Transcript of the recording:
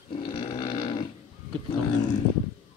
Kit.